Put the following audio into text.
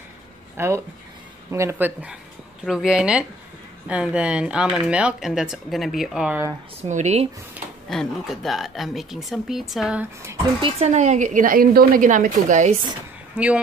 Out. I'm gonna put Truvia in it and then almond milk, and that's gonna be our smoothie. And look at that, I'm making some pizza. Yung pizza na, yung dough na ginamit ko, guys, yung